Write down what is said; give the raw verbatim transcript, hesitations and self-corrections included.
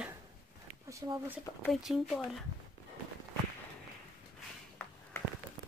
Vou chamar você pra, pra gente ir embora.